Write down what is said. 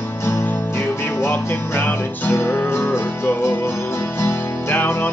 You'll be walking round in circles, down on.